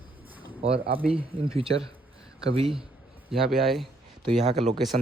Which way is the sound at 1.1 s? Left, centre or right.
Centre.